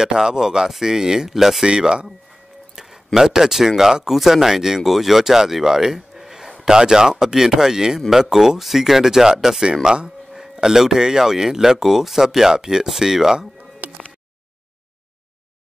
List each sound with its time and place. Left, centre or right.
0.0 s speech: centre
1.7 s speech: right
2.7 s a sound: centre
3.2 s speech: centre
13.8 s music: right